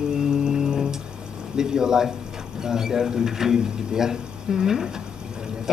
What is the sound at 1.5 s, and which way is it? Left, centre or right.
Speech, centre.